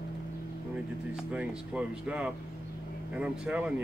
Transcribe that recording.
Let me get these things closed up. And I'm telling you,